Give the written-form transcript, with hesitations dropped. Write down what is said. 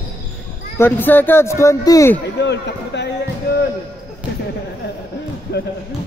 20 seconds, 20. Idol, takbo tayo, idol.